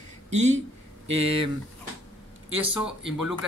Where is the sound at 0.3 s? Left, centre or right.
Right.